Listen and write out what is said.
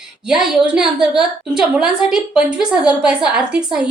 या योजनेअंतर्गत तुमच्या मुलांसाठी 25,000 रुपयाचं आर्थिक सहाय्य.